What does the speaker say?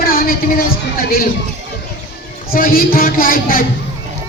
కూడా నెత్తి మీద వేసుకుంటారు నీళ్ళు. So he thought like that.